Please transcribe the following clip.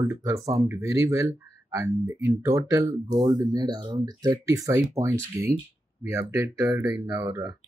Gold performed very well, and in total gold made around 35 points gain. We updated in our